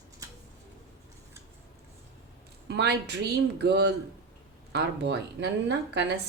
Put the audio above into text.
My dream girl or boy, ನನ್ನ ಕನಸಿನ.